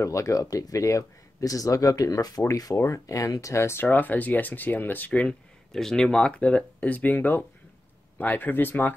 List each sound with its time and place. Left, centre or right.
0.0 s speech: left
3.8 s speech: left